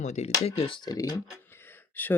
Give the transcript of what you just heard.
Modeli de göstereyim.